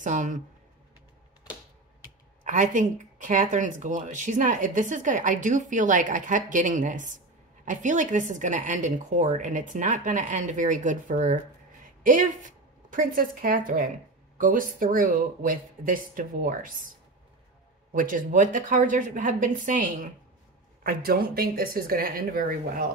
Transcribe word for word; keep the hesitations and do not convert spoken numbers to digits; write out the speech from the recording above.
Some, I think Catherine's going, she's not, this is going to, I do feel like I kept getting this. I feel like this is going to end in court, and it's not going to end very good for, if Princess Catherine goes through with this divorce, which is what the cards are, have been saying, I don't think this is going to end very well.